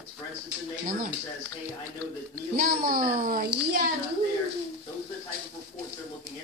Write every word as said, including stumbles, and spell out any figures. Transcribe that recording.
For instance, a neighbor No more. who says, hey, I know that Neil No lived at that more. home, he's not there. Yahoo! Those are the type of reports they're looking